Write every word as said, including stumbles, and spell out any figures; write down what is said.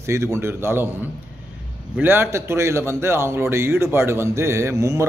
செய்து கொண்டிருந்தாலும் விளையாட்டுத் துறையில் வந்து அவங்களோட ஈடுபாடு வந்து மும்முரம்.